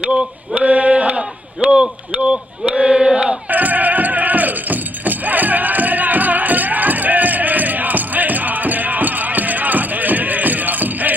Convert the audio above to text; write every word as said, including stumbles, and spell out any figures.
Yo, weha, yo, yo, weha.